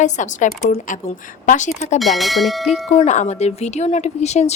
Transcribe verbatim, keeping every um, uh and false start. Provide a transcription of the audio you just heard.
Subscribe করুন এবং পাশে থাকা বেল আইকনে ক্লিক করুন আমাদের ভিডিও নোটিফিকেশন।